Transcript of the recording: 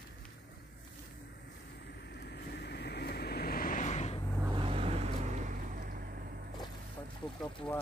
Pagpukapuwa.